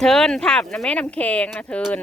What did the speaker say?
เทินทับนะแม่น้ำแข็งนะเทิน